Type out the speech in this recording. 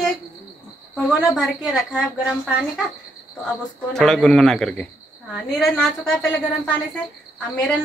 भगोना भर के रखा है अब गर्म पानी का, तो अब उसको थोड़ा गुनगुना करके। हाँ, नीरज नहा चुका है पहले गर्म पानी से, अब मेरे।